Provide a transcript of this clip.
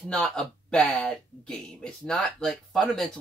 Not a bad game. It's not, like, fundamentally.